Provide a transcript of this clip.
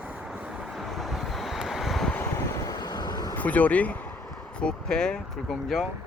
부조리, 부패, 불공정,